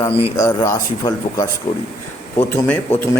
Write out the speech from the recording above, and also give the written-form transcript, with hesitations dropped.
আমি রাশিফল প্রকাশ করি। প্রথমে প্রথমে।